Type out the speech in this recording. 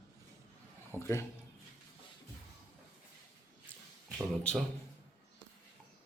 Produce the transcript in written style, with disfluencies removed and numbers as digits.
Okay, చూడవచ్చు.